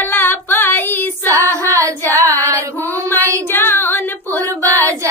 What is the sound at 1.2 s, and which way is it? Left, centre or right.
Child singing, right.